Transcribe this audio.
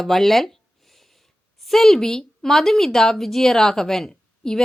Vallal Selvi Madhumitha Vijayaraghavan.